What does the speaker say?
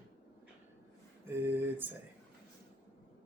Цей.